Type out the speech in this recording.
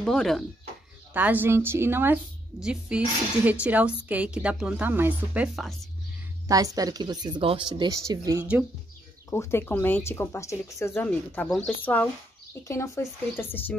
Borano, tá, gente? E não é difícil de retirar os cakes da planta mãe, é super fácil, tá? Espero que vocês gostem deste vídeo. Curta e comente e compartilhe com seus amigos, tá bom, pessoal? E quem não for inscrito, assistir.